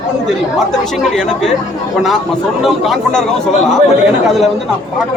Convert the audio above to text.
தெரியும். மற்ற விஷயங்கள் எனக்கு இப்போ நான் சொன்னவங்க கான்ஃபிடண்டாக இருக்கவும் சொல்லலாம். பட் எனக்கு அதில் வந்து நான் பார்க்க.